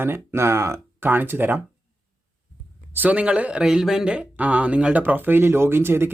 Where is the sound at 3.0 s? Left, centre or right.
Right; by 4.1 s centre.